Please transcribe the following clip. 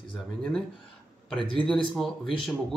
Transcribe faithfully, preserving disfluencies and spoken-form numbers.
Zamenjene. Predvideli smo više mogućnosti.